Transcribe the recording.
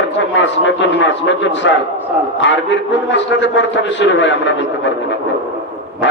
প্রথম মাস, নতুন মাস, নতুন সাল। আরবির কোন মাসটাতে প্রথমে শুরু হয় আমরা বলতে পারবো না।